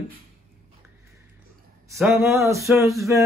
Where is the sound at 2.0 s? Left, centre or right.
Centre.